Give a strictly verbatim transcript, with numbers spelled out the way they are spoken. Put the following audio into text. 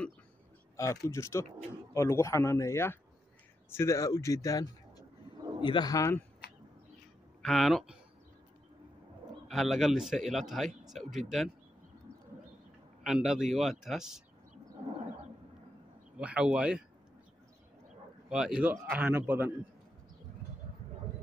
Aa ku jirto oo lagu xanaaneeyaa. Sida aa u jeedaan, idahan caano aa laga lisay ila tahay. Saa u jeedaan, candhadii waa taas. Waxa waaye waa ido caano badan.